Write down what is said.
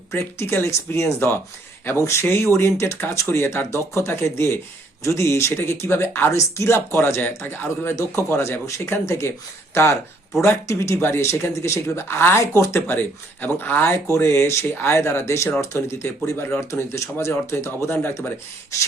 Practical experience দেওয়া এবং সেই ওরিয়েন্টেড কাজ করিয়ে তার দক্ষতাকে দিয়ে যদি সেটাকে কিভাবে আরও স্কিল আপ করা যায়, তাকে আরও কিভাবে দক্ষ করা যায় এবং সেখান থেকে তার প্রোডাক্টিভিটি বাড়িয়ে সেখান থেকে সে কীভাবে আয় করতে পারে এবং আয় করে সেই আয় দ্বারা দেশের অর্থনীতিতে, পরিবারের অর্থনীতিতে, সমাজের অর্থনীতিতে অবদান রাখতে পারে।